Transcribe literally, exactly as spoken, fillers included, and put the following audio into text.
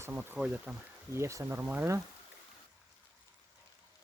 Самотходять там є, все нормально.